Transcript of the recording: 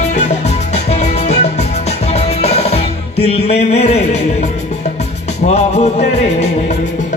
दिल में मेरे ख्वाब तेरे।